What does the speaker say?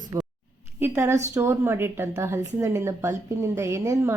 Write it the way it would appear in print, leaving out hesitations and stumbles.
ಈ ಥರ ಸ್ಟೋರ್ ಮಾಡಿಟ್ಟಂಥ ಹಲಸಿನ ಹಣ್ಣಿನ ಪಲ್ಪಿನಿಂದ ಏನೇನು.